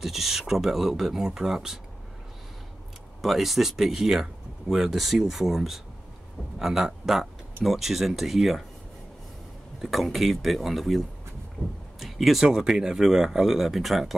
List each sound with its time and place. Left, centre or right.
0.0 s speech: centre
3.2 s speech: centre
9.8 s speech: centre
12.0 s a sound: centre
12.4 s speech: centre